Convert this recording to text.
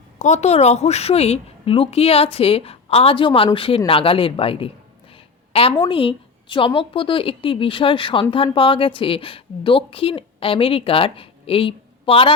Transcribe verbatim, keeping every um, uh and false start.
কত রহস্যই লুকিয়ে আছে আজও মানুষের নাগালের বাইরে। এমনই চমকপ্রদ একটি বিষয়ের সন্ধান পাওয়া গেছে দক্ষিণ আমেরিকার এই পাড়া।